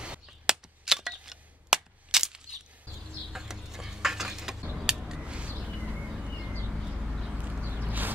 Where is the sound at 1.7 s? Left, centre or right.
Centre.